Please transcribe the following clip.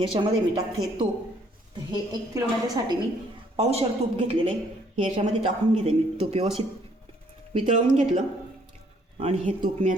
याच्यामध्ये मी टाकते तूप. तर हे 1 किलो मैद्यासाठी मी पावशेर तूप घेतलेलं आहे. हे याच्यामध्ये टाकून घेते मी. तूप व्यवस्थित वितळवून घेतलं आणि हे तूप मी.